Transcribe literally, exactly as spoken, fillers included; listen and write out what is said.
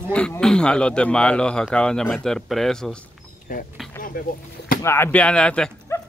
A los demás los acaban de meter presos. Ay, bien este.